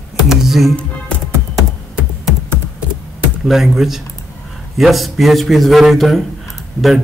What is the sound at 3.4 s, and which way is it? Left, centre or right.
Speech, centre.